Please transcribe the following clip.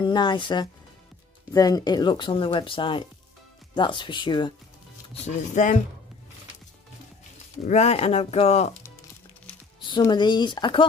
Nicer than it looks on the website, that's for sure. So there's them. Right, and I've got some of these. I can't